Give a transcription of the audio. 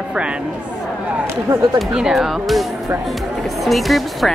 Friends. You know, like a sweet group of friends.